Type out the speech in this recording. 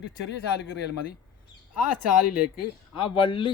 ഒരു ചെറിയ ചാല് കീറിയാൽ മതി. ആ ചാലിലേക്ക് ആ വള്ളി.